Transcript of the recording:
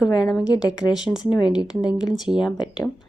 വേണമെങ്കിൽ ഡെക്കറേഷൻസിന് വേണ്ടിയിട്ട് എന്തെങ്കിലും ചെയ്യാൻ പറ്റും.